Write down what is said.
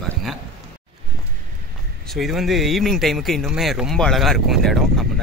பாருங்கள். ஸோ இது வந்து ஈவினிங் டைமுக்கு இன்னுமே ரொம்ப அழகாக இருக்கும் இந்த இடம். நம்ம.